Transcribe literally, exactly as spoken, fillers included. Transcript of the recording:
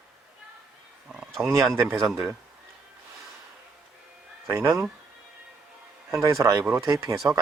어, 정리 안 된 배선들 저희는 현장에서 라이브로 테이핑해서.